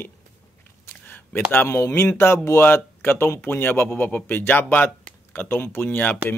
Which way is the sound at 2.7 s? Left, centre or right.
Left.